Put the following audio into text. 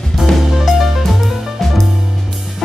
(no speech)